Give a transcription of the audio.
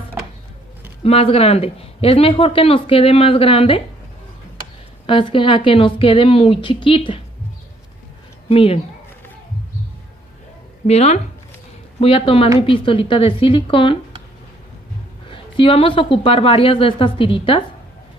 más grande. Es mejor que nos quede más grande a que nos quede muy chiquita. Miren. ¿Vieron? Voy a tomar mi pistolita de silicón. Si vamos a ocupar varias de estas tiritas.